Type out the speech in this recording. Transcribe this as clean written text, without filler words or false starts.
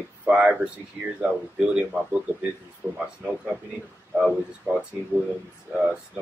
5 or 6 years, I was building my book of business for my snow company, which is called Team Williams Snow.